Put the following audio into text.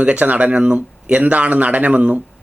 മികച്ച നടനെന്നും എന്താണ് നടനമെന്നും.